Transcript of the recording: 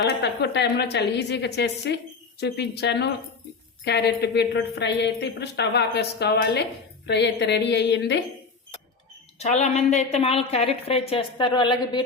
చాలా తక్కువ టైంలో చాలా ఈజీగా చేసి చూపించాను. Carrot beetroot fry అయితే ఇప్పుడు స్టవ్ ఆపేసుకోవాలి. ఫ్రై అయితే రెడీ అయ్యింది. చాలామంది అయితే మామూలు క్యారెట్ ఫ్రై చేస్తారు, అలాగే.